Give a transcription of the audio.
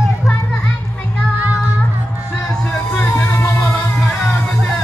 快乐，爱你们哟！谢谢最甜的泡泡糖凯乐，谢谢。